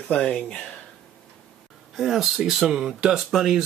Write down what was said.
Thing. Yeah, I see some dust bunnies.